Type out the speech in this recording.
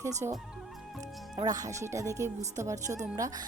দেখেছো, ওরা হাসিটা দেখেই বুঝতে পারছো তোমরা।